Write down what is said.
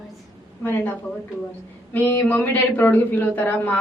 1.5 hour, 2 hours. మీ mummy daddy ప్రౌడ్గా feel అవుతారా? మా